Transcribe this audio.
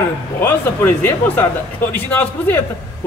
Barbosa, por exemplo, moçada, é original as cruzetas.